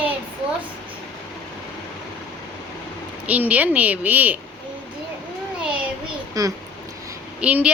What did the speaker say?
Air Force. Indian Navy. Indian Navy. India.